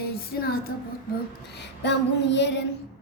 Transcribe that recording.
Zeytin ahtapot bu. Ben bunu yerim.